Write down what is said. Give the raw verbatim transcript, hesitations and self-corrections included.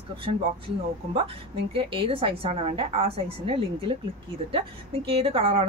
Description ബോക്സിൽ നോക്കുമ്പോൾ നിങ്ങൾക്ക് ഏത് സൈസാണ് വേണ്ടത് ആ സൈസിന്റെ ലിങ്കിൽ ക്ലിക്ക് ചെയ്തിട്ട് നിങ്ങൾക്ക് ഏത് കളറാണ്.